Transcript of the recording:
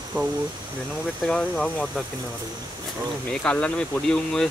පව්. වෙන මොකෙත් එක හරි ආවම මොකක්ද දකින්න මට කියන්නේ. මේක අල්ලන්න මේ පොඩි උන් ඔය.